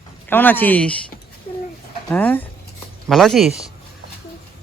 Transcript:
কেমন আছিস? হ্যাঁ, ভালো আছিস?